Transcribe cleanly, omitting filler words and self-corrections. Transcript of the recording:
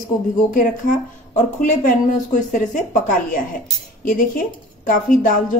इसको भिगो के रखा और खुले पैन में उसको इस तरह से पका लिया है। ये देखिए काफी दाल जो